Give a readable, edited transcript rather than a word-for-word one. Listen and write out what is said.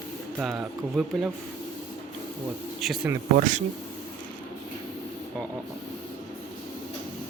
Так, випиляв. От, частини поршнів. О-о-о.